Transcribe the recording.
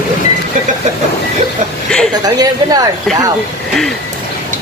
Tự nhiên em Kính ơi. Chào.